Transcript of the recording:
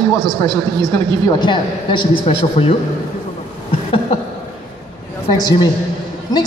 You what's a special thing. He's going to give you a cat. That should be special for you. Thanks, Jimmy. Next.